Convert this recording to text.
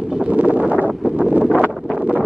(no speech)